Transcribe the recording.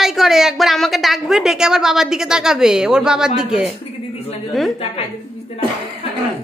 তাই করে, একবার আমাকে ডাকবে, ডেকে আবার বাবার দিকে তাকাবে, ওর বাবার দিকে।